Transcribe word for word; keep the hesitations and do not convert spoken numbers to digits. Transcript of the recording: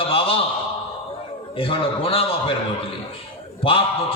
বাবা, এ হলো গোনা মাফের মজলিস, পাপ।